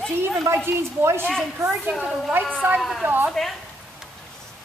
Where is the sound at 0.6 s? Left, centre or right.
Right.